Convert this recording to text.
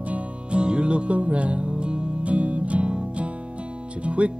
You look around to quick.